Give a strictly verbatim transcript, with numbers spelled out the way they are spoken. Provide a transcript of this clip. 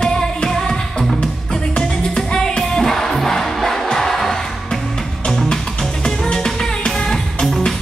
메아리야. 꿈을 꾸는 듯한 area.